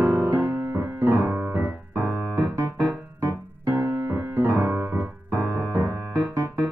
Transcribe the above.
(no speech)